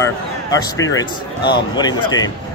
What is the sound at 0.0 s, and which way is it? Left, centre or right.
Speech, centre.